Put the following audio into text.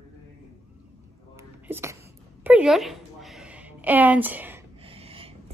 It's pretty good. And